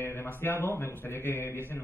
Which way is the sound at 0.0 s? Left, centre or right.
Left.